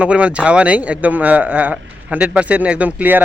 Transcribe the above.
কোনো পরিমাণ ঝাওয়া নেই, একদম 100% একদম ক্লিয়ার।